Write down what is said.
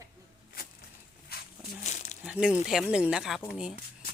หนึ่งแถมหนึ่งนะคะ พวกนี้